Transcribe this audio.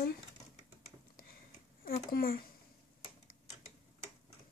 Acum.